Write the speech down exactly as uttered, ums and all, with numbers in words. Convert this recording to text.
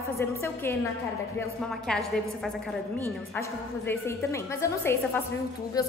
Fazer não sei o que na cara da criança, uma maquiagem, daí você faz a cara do Minions. Acho que eu vou fazer esse aí também. Mas eu não sei se eu faço no YouTube ou se